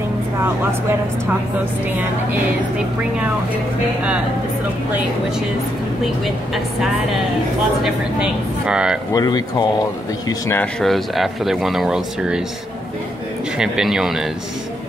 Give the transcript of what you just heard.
Things about Los Gueros Taco Stand is they bring out this little plate, which is complete with asada, lots of different things. All right, what do we call the Houston Astros after they won the World Series? Champiñones.